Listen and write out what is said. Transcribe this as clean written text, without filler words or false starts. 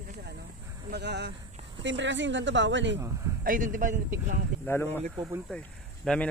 Kasi ano, kumbaga, timbre kasi yung ganito bawal eh. Oh. Ay, doon diba yung pick lang. Lalong Nagpupunta eh. Dami.